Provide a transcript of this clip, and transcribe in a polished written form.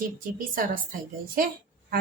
ચીપચીપી સરસ થઈ ગઈ છે.